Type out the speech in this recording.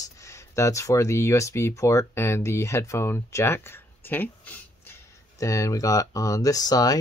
That's for the USB port and the headphone jack. Okay. Then we got on this side,